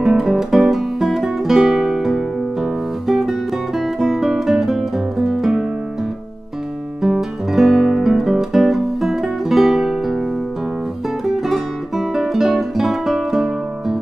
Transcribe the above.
(no speech)